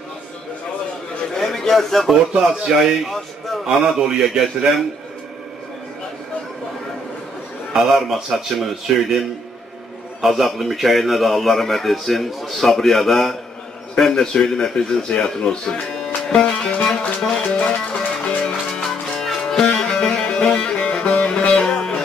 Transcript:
Orta Asya'yı Anadolu'ya getiren Ağarma saçımı söyleyeyim. Azaklı Mikail'ine de Allah rahmet etsin. Sabri'ye de ben de söyleyeyim, hepinizin seyahatın olsun.